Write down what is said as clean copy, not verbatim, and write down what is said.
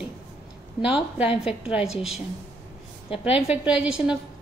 Now prime factorization. The prime factorization of